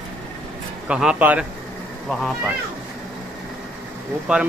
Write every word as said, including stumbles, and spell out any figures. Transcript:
कहाँ पर? वहाँ पर ऊपर।